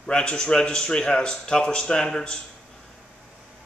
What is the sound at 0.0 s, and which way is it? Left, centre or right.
Speech, centre.